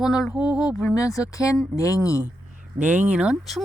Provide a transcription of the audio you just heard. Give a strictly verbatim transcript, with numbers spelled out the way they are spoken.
손을 호호 불면서 캔 냉이. 냉이는 충.